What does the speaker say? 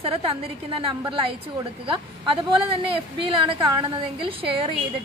തന്നിരിക്കുന്ന നമ്പറിൽ അയച്ചു കൊടുക്കുക. അതുപോലെ തന്നെ FB-യിലാണ് കാണുന്നതെങ്കിൽ ഷെയർ ചെയ്തിട്ട്.